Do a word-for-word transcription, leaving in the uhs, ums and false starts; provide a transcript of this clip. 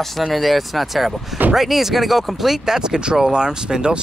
Under there, it's not terrible. Right knee is gonna go complete. That's control arm spindle.